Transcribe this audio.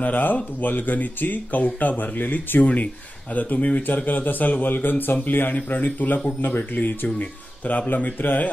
आहोत वल्गनीची कवटा भरलेली चिवणी. आता तुम्ही विचार करत असाल वल्गन संपली आणि प्रणित तुला कुठनं भेटली ही चिवणी, तर आपला मित्र आहे.